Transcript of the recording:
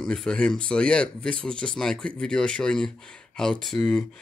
For him. So yeah, this was just my quick video showing you how to